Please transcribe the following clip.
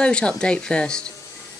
Boat update first.